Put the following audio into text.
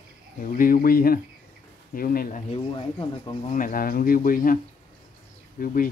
Hiệu Ryobi ha. Hiệu này là hiệu ấy thôi, còn con này là con Ryobi ha. Ryobi.